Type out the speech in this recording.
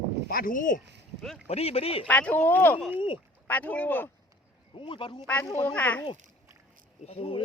ปลาทู ปลาดี้ปลาดี้ ปลาทู ปลาทู อุ้ยปลาทู ปลาทูค่ะ โอ้โห